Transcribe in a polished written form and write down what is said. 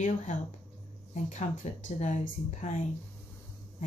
Real help and comfort to those in pain.